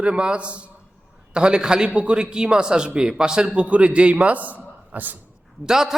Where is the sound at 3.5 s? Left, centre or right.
Right.